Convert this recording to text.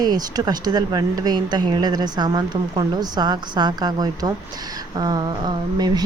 ಎಷ್ಟು ಕಷ್ಟದಲ್ಲಿ ಬಂದ್ವಿ ಅಂತ ಹೇಳಿದ್ರೆ, ಸಾಮಾನು ತುಂಬಿಕೊಂಡು ಸಾಕಾಗೋಯ್ತು. May be.